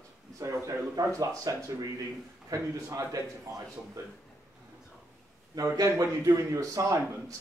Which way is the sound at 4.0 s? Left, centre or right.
Right.